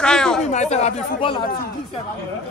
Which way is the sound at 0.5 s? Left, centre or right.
Centre.